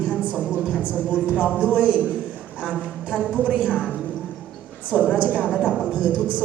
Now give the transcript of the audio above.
ท่านสมบูรณ์แผนสมบูรณ์พร้อมด้วย ท่านผู้บริหาร ส่วนราชการระดับอำเภอทุกส่วน